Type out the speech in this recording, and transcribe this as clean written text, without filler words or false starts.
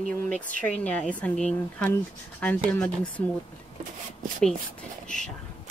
Yung mixture niya is until maging smooth paste siya.